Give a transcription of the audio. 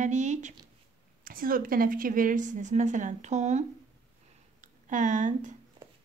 Siz o bir dənə fikir verirsiniz. Məsələn, Tom and.